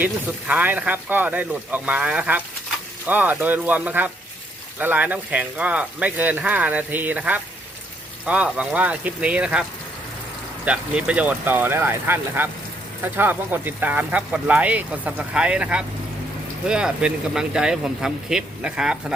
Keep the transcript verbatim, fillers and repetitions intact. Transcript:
ชิ้นสุดท้ายนะครับ ก็ได้หลุดออกมานะครับ ก็โดยรวมนะครับ ละลายน้ำแข็งก็ไม่เกิน ห้า นาทีนะครับ ก็หวังว่าคลิปนี้นะครับ จะมีประโยชน์ต่อหลายๆท่านนะครับ ถ้าชอบก็กดติดตามครับ กดไลค์ กด subscribe นะครับ เพื่อเป็นกำลังใจให้ผมทำคลิปนะครับ